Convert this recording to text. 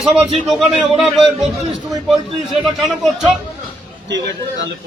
পাশাপাশি দোকানে ওরা 32, তুমি 35, এটা কেন করছো? ঠিক আছে, তাহলে।